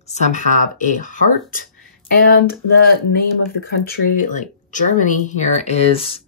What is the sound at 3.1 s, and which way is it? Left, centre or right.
Speech, left.